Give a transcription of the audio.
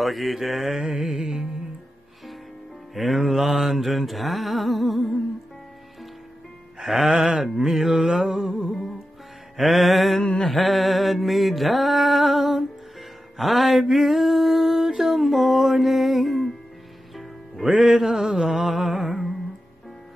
Foggy day in London town had me low and had me down. I viewed the morning with alarm.